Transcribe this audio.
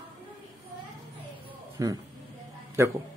देखो।